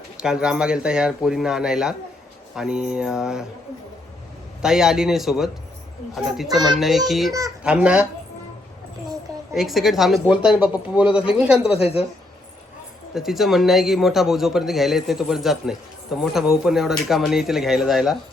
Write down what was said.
काल रामा गेलता ह्या पोरींना आणायला आणि ताई आली नाही सोबत. आता तिचं म्हणणं आहे की थांब ना एक सेकंड, थांब ना, बोलताना पप्पा बोलत असले की शांत बसायचं. तर तिचं म्हणणं आहे की मोठा भाऊ जोपर्यंत घ्यायला येत नाही तोपर्यंत जात नाही. तर मोठा भाऊ पण एवढा रिकामा नाही तिला घ्यायला जायला.